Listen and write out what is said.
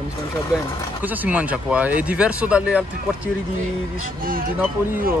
Si mangia bene. Cosa si mangia qua? È diverso dalle altri quartieri di Napoli? O?